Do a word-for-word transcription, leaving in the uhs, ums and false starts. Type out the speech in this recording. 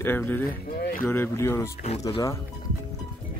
Evleri görebiliyoruz burada da.